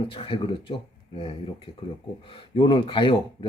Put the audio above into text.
잘 그렸죠? 네, 이렇게 그렸고, 요는 가요.